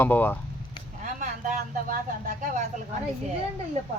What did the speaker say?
பாம்பவா? ஆமா, அந்த வாசல், அந்த அக்கா வாசலுக்கு வந்துச்சு. இது ரெண்டு இல்லப்பா.